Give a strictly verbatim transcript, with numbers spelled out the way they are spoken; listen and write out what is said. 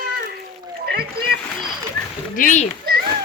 Ракетки! Дві.